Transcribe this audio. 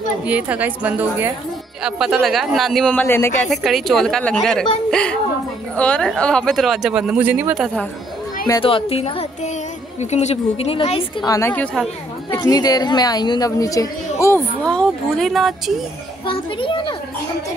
ये था गाइस, बंद हो गया है। अब पता लगा नानी मम्मा लेने के आए थे कड़ी चौल का लंगर और वहाँ पे दरवाजा बंद। मुझे नहीं पता था, मैं तो आती ना क्योंकि मुझे भूख ही नहीं लगी, आना क्यों था। इतनी देर मैं आई हूँ अब नीचे। ओ वाह भोलेनाथ जी, वहाँ पे नहीं आना।